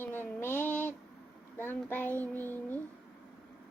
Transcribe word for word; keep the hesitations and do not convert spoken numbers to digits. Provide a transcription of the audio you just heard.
หนึ่งเม็ดลงไปในนี้